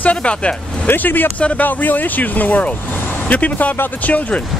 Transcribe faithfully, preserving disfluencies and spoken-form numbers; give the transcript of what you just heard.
Upset about that. They should be upset about real issues in the world. You know, people talk about the children.